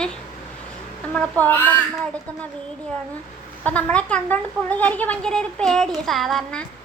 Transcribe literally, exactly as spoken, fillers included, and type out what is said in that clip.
നമ്മൾ പോകുമ്പോൾ നമ്മൾ എടുക്കുന്ന വീഡിയോ ആണ്. അപ്പം നമ്മളെ കണ്ടോണ്ട് പുള്ളിക്കാരിക്ക് ഭയങ്കര ഒരു പേടി. സാധാരണ.